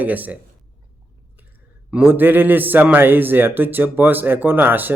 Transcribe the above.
গেছে। মুদির লিসা মাইজে অর্থ হচ্ছে বস এখনো আসে।